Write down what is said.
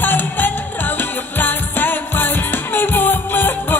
เต้นรำอยู่กลางแสงไฟไม่มัวมืดมน